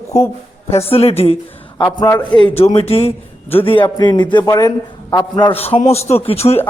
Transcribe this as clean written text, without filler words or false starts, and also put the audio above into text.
খুব ফ্যাসিলিটি। আপনার এই জমিটি যদি আপনি নিতে পারেন, আপনার সমস্ত কিছুই।